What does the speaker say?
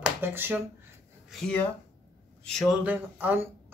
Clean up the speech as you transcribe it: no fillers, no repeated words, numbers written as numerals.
Protection here, shoulder and